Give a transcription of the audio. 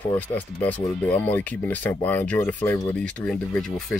Course, that's the best way to do it. I'm only keeping it simple. I enjoy the flavor of these three individual fish.